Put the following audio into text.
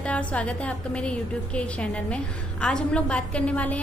और स्वागत है आपका मेरे YouTube के इस चैनल में। आज हम लोग बात करने वाले हैं।